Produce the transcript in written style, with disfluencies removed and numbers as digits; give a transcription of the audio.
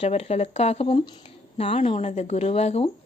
மற்றவர்களுக்காகவும் நான் உனது குருவாகவும்.